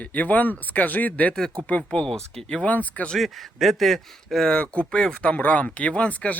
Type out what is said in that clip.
Іван, скажи, де ти купив полоски. Іван, скажи, де ти купив там рамки. Іван, скажи.